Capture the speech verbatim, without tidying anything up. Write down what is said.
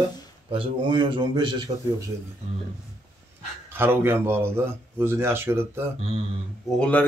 Boshqa o'n yosh, o'n besh yosh kattaga o'xshaydi. Qarovga ham bog'liqda, o'zini yaxshi ko'radida. O'g'illar.